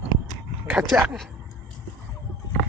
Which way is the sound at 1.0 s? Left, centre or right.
Right.